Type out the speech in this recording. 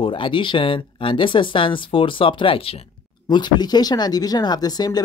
For addition and S stands for subtraction. Multiplication and division have the same level.